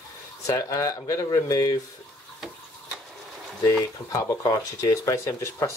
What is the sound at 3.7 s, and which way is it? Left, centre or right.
Speech, left.